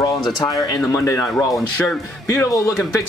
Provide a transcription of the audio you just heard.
Rollins attire and the Monday Night Rollins shirt. Beautiful looking fix.